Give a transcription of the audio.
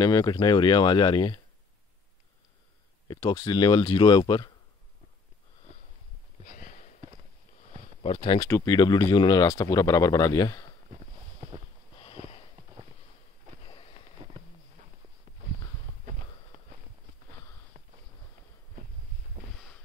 में कठिनाई हो रही है, आवाज़ें आ रही हैं। एक तो oxygen level 0 है ऊपर, और thanks to PWD उन्होंने रास्ता पूरा बराबर बना दिया।